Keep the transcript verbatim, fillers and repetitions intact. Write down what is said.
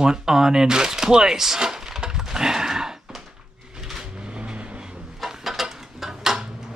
One on into its place.